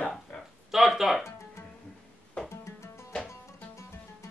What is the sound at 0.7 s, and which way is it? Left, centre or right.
Speech, centre.